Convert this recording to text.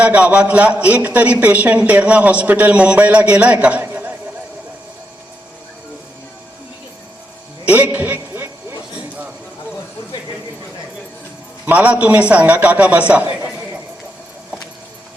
गावातला एक तरी पेशंट तेरणा हॉस्पिटल मुंबईला गेलाय का? एक? मला तुम्ही सांगा काका, बसा.